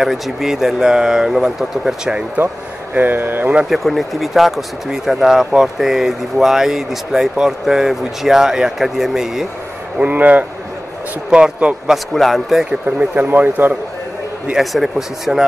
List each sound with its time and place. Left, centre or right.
0.0 s speech: centre
2.3 s a man's voice: right
3.7 s speech: centre
9.9 s speech: right
11.2 s speech: centre
12.1 s speech: centre
12.8 s speech: right
14.6 s speech: centre